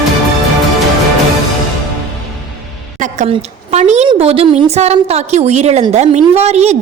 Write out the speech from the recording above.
வணக்கம். பணியின் போது மின்சாரம் தாக்கி உயிரிழந்த மின்வாரிய